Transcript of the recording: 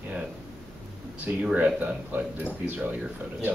Yeah. So you were at the Unplugged. These are all your photos. Yeah.